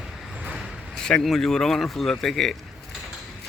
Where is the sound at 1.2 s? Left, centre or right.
Centre.